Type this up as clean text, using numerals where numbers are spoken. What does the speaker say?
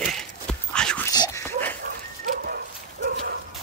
아이고, 씨.